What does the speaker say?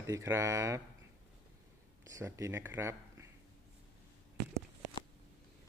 สดีครับ สวัสดีนะครับ